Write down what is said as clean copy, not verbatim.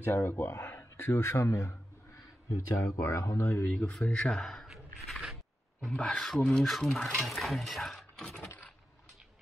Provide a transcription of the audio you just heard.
加热管，只有上面有加热管，然后呢有一个风扇。我们把说明书拿出来看一下。